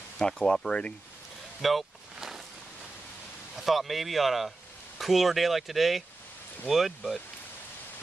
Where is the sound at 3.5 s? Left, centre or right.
Centre.